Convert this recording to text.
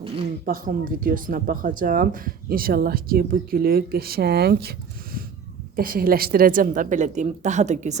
Baxım videosuna baxacağam. İnşallah ki, bu gülü qəşəngləşdirəcəm də, belə deyim, daha da gözəl.